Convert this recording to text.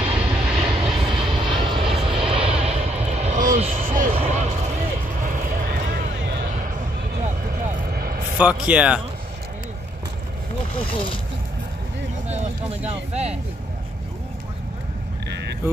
Oh shit. Fuck yeah. That man was coming down fast.